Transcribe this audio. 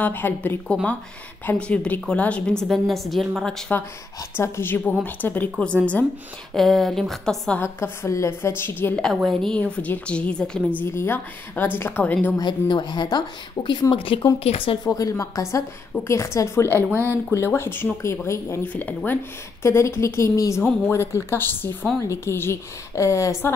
بحال بريكوما، بحال مسيو بريكولاج. بالنسبة للناس ديال مراكش فحتى كيجيبوهم حتى بريكو زمزم اللي مختصة هكا في هادشي ديال الاواني وفي ديال التجهيزات المنزلية، غادي تلقاو عندهم هذا النوع هذا. وكيف ما قلت لكم كيختلفوا غير المقاسات وكيختلفوا الألوان، كل واحد شنو كيبغي يعني في الألوان. كذلك اللي كيميزهم هو داك الكاش سيفون اللي كيجي.